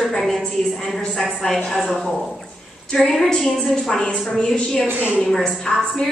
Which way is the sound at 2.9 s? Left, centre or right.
Centre.